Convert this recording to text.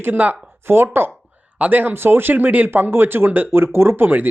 Photo അദ്ദേഹം social മീഡിയയിൽ പങ്കുവച്ചുകൊണ്ട് ഒരു കുറിപ്പും എഴുതി.